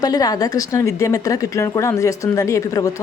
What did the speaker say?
పల్లి రాధాకృష్ణన్ విద్యామిత్ర కిట్లను కూడా అందజేస్తుందండి ఏపీ ప్రభుత్వం.